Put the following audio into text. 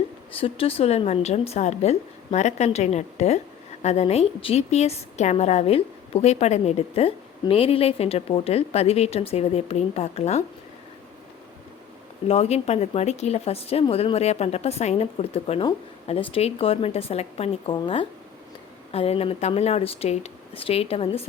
சுற்றுச்சூழல் மன்றம் சார்பில் மரக்கன்றை நட்டு அதனை ஜிபிஎஸ் கேமராவில் புகைப்படம் எடுத்து மேரி லைஃப் என்ற போர்ட்டல் பதிவேற்றம் செய்வது எப்படின்னு பார்க்கலாம். லாகின் பண்ணுறதுக்கு முன்னாடி கீழே ஃபஸ்ட்டு முதல் முறையாக பண்ணுறப்ப சைன்அப் கொடுத்துக்கணும். அதை ஸ்டேட் கவர்மெண்ட்டை செலக்ட் பண்ணிக்கோங்க. அது நம்ம தமிழ்நாடு ஸ்டேட்டை வந்து.